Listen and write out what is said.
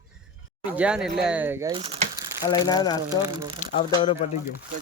ગયા ને એટલે ગાઈસ. આ લઈને આવ્યો નાસ્તો, આવતા આવતા પતી ગયો.